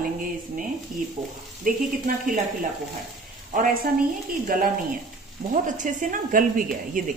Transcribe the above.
डालेंगे इसमें ये पोहा। देखिए कितना खिला खिला पोहा है, और ऐसा नहीं है कि गला नहीं है, बहुत अच्छे से ना गल भी गया है। ये देखिए।